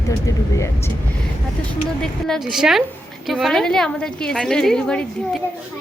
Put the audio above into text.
ভিতর দিয়ে ডুবে যাচ্ছে, এত সুন্দর দেখতে লাগছে। জিশান, তো ফাইনালি আমাদেরকে এসে ডেলিভারি দিতে।